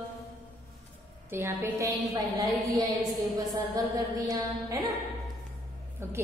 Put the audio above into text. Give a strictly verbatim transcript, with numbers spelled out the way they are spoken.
तो यहाँ पे टेन पहला ही दिया है, उसके ऊपर सर्कल कर दिया है ना, ओके।